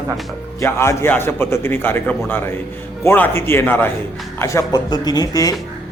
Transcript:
सांगतात की आज हे अशा पद्धतीने कार्यक्रम होणार आहे, कोण अतिथी येणार आहे, अशा पद्धतीने ते.